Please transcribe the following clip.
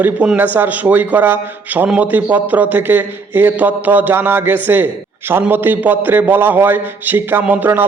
শরীফুন্নেসার সই করা সম্মতিপত্র থেকে এ তথ্য জানা গেছে। সম্মতিপত্রে বলা হয়, শিক্ষা মন্ত্রণালয়।